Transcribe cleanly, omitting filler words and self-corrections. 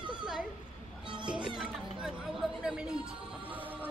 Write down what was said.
The float. Hold on a minute.